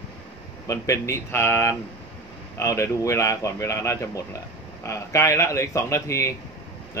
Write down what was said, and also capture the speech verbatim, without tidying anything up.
มันเป็นนิทาน เอาเดี๋ยวดูเวลาก่อนเวลาน่าจะหมดละอ่าใกล้ละเหลืออีกสองนาที